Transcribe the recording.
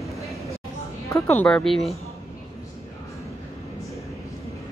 Cucumber, baby.